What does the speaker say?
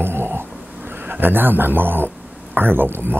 Mall. And now my mall, our local mall.